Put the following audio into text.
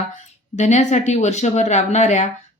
धन्यासाठी वर्षभर राबणाऱ्या.